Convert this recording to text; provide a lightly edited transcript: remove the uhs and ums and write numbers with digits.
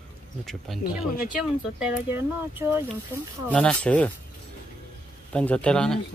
Nó chụp bên đây. Chứ mình cái mình rụt tay là cho nó cho dùng chống thầu. Nó xử. Bên giờ tay là nè.